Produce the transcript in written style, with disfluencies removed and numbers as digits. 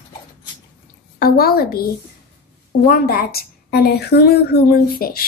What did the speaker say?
A wallaby, wombat, and a humuhumu fish.